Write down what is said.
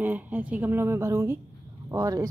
मैं ऐसी गमलों में भरूंगी और।